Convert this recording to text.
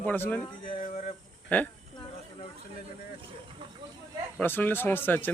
পড়াশোনা নিয়ে? হ্যাঁ, পড়াশোনা নিয়ে সমস্যা হচ্ছে।